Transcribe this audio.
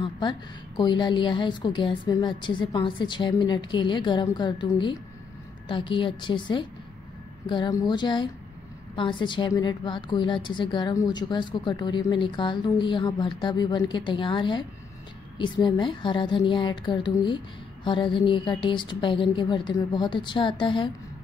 यहाँ पर कोयला लिया है, इसको गैस में मैं अच्छे से 5 से 6 मिनट के लिए गर्म कर दूंगी ताकि ये अच्छे से गर्म हो जाए। 5 से 6 मिनट बाद कोयला अच्छे से गर्म हो चुका है, इसको कटोरी में निकाल दूंगी। यहाँ भरता भी बन के तैयार है। इसमें मैं हरा धनिया ऐड कर दूंगी। हरा धनिया का टेस्ट बैगन के भरते में बहुत अच्छा आता है।